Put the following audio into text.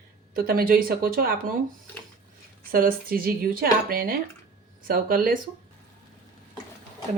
તો તમે જોઈ શકો છો, આપણું સરસ થીજી ગયું છે. આપણે એને સર્વ કરી લેશું. તમે.